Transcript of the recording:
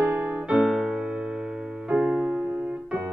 (no speech)